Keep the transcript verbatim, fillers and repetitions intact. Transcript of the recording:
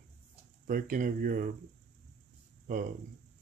Breaking of your uh,